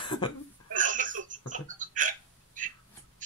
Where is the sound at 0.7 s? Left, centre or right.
Right.